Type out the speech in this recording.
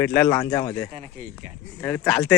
भेटला लांजामध्ये. तर चालतंय.